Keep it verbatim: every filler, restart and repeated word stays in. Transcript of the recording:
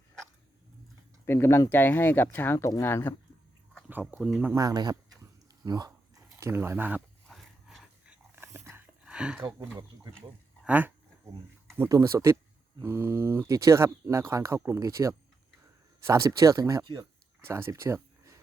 เป็นกำลังใจให้กับช้างตกงานครับ ขอบคุณมาก ๆ เลยครับโอ้กินอร่อยมากครับ เข้ากลุ่มกับสุทิพย์บ่ ฮะ กลุ่ม หมดกลุ่มเป็นสุทิศอืมกี่เชือกครับนาควานเข้ากลุ่มกี่เชือกสามสิบเชือกถึงไหมครับ เชือก สามสิบเชือก